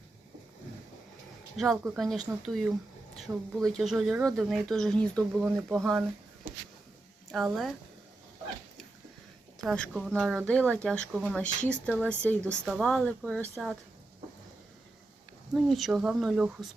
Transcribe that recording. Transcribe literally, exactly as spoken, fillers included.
Жалко, звісно, тую, що були тяжолі роди, в неї теж гніздо було непогане. Але тяжко вона родила, тяжко вона чистилася і доставали поросят. Ну нічого, головне, Льоху.